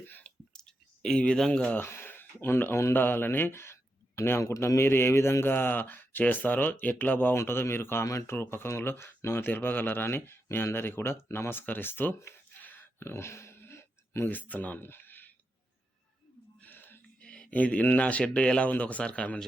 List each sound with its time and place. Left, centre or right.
0.0 s whispering: left
1.0 s speech: centre
1.8 s a man's voice: left
16.6 s a sound: left
17.2 s a sound: centre
17.5 s speech: left